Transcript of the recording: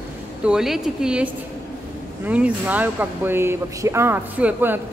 Туалетики есть. Ну, не знаю, как бы вообще. А, все, я поняла.